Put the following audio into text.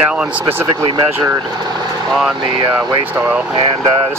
Gallons specifically measured on the waste oil, and this